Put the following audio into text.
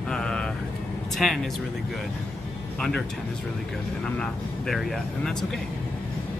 10 is really good. Under 10 is really good, and I'm not there yet, and that's okay.